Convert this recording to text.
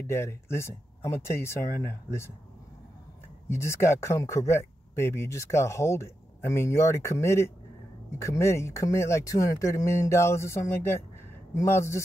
Daddy, listen. I'm going to tell you something right now. Listen. You just got to come correct, baby. You just got to hold it. I mean, you already committed. You committed. You commit like $230 million or something like that. You might as well just